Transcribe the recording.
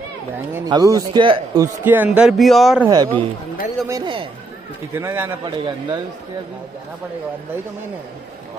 जाएंगे। अभी उसके अंदर भी और है अभी। अंदर ही तो मेन है। तो कितना जाना पड़ेगा अंदर उसके? अभी जाना पड़ेगा, अंदर ही तो मेन है।